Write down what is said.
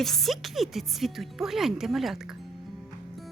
Всі квіти цвітуть, погляньте, малятка.